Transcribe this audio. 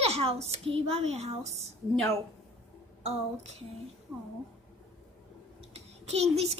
A house. Can you buy me a house? No. Okay. Oh. Can you please